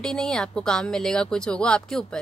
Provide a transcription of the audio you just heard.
नहीं है आपको काम मिलेगा, कुछ होगा आपके ऊपर।